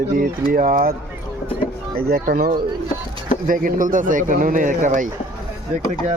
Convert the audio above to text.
রিয়াদ, এই যে একটা প্যাকেট খুলতেছে, একটা নুনের একটা ভাই। দেখতে।